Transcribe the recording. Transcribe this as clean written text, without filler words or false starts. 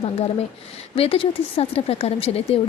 బంగారమే. వేద జ్యోతిష శాస్త్ర ప్రకారం శనిదేవుడు.